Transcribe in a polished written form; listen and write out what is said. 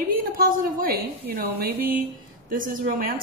in a positive way, you know, maybe this is romantic.